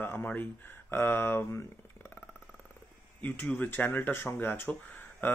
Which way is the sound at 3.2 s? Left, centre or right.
Left.